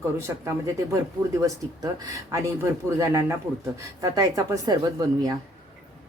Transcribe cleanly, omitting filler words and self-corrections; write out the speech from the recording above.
करू शकता, म्हणजे ते भरपूर दिवस टिकतं आणि भरपूर जणांना पुरतं. तर आता याचा आपण सरबत बनवूया.